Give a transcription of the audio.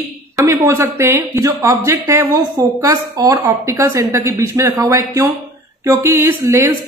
हम ये बोल सकते हैं कि जो ऑब्जेक्ट है वो फोकस और ऑप्टिकल सेंटर के बीच में रखा हुआ है। क्यों? क्योंकि इस लेंस।